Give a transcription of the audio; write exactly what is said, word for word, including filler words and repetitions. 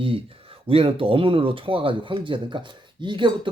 위에는 또 어문으로 총아가지고 황지야. 그러니까 이게부터.